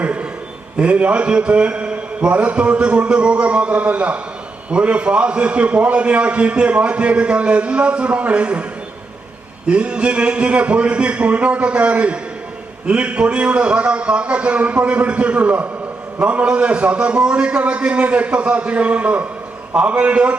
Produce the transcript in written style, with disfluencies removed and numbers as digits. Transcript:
ഈ രാജ്യത്തെ വലത്തോട്ട് കൊണ്ടുപോകുക മാത്രമല്ല, ഒരു ഫാസിസ്റ്റ് കോളനിയാക്കി ഇന്ത്യയെ മാറ്റിയെടുക്കാനുള്ള എല്ലാ ശ്രമങ്ങളെയും ഇഞ്ചിന് ഇഞ്ചിനെ പൊരുതി മുന്നോട്ട് കയറി ഈ കൊടിയുടെ സഖാവ് തങ്കച്ചൻ ഉൾപ്പെടെ പിടിച്ചിട്ടുള്ള നമ്മുടെ ശതകോടിക്കണക്കിന് രക്തസാക്ഷികളുണ്ട്. അവരുടെ.